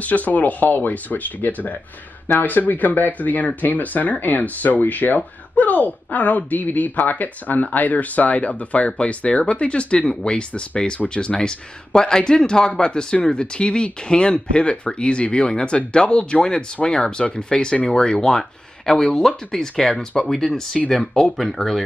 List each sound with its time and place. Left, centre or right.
0.0 s speech: left; by 21.8 s centre